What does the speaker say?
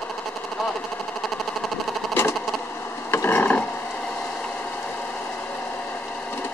Dai.